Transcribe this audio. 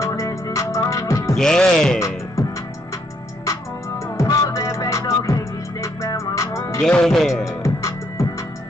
Yeah. Yeah.